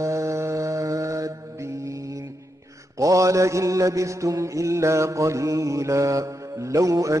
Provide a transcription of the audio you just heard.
العادين. قال إن لبثتم إلا قليلا. لو.